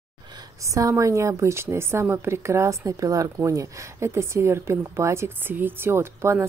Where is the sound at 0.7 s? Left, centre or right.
Right.